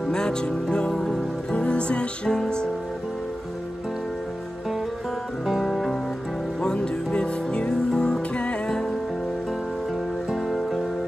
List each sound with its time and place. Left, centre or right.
0.0 s music: centre
5.5 s music: centre
6.6 s music: centre
10.3 s music: centre